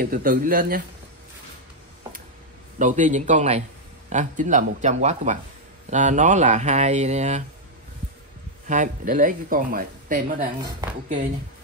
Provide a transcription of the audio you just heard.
Từ từ đi lên nha. Đầu tiên những con này chính là 100W các bạn. Nó là hai, để lấy cái con mà tem nó đang ok nha.